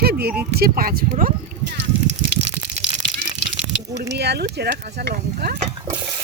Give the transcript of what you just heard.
দিয়ে দিচ্ছি 5 ফোড়ন, গুড়মি আলু, চেরা কাঁচা লঙ্কা।